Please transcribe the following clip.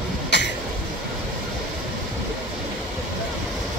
(no speech)